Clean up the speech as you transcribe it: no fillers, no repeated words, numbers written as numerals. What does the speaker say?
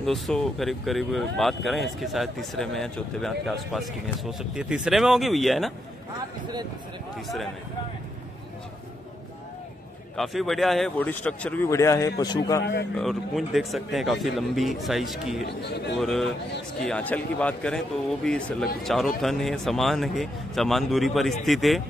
दोस्तों करीब करीब बात करें इसके साथ तीसरे में या चौथे ब्यात के आसपास की भैंस हो सकती है। तीसरे में होगी भैया, है ना? तीसरे में। काफ़ी बढ़िया है, बॉडी स्ट्रक्चर भी बढ़िया है पशु का, और पूंछ देख सकते हैं काफ़ी लंबी साइज की है। और इसकी आंचल की बात करें तो वो भी चारों थन है, समान है, समान दूरी पर स्थित है।